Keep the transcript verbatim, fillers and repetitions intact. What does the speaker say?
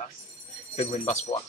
Fè m jwenn paspò a.